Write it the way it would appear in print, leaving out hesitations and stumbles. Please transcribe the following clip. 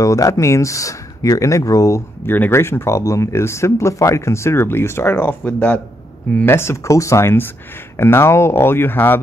So that means your integration problem is simplified considerably. You started off with that mess of cosines, and now all you have